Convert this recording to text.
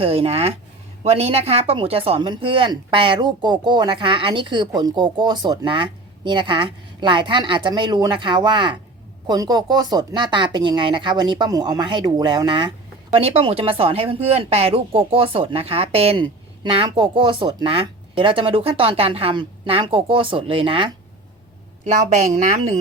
เคยนะ วันนี้นะคะป้าหมูจะสอนเพื่อนๆแปรรูปโกโก้นะคะ อันนี้คือผลโกโก้สดนะ นี่นะคะ หลายท่านอาจจะไม่รู้นะคะว่า ผลโกโก้สดหน้าตาเป็นยังไงนะคะ วันนี้ป้าหมูเอามาให้ดูแล้วนะ วันนี้ป้าหมูจะมาสอนให้เพื่อนๆแปรรูปโกโก้สดนะคะ เป็นน้ำโกโก้สดนะ เดี๋ยวเราจะมาดูขั้นตอนการทำน้ำโกโก้สดเลยนะ เราแบ่งน้ำ1